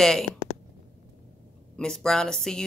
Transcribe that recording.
Day. Miss Brown will see you.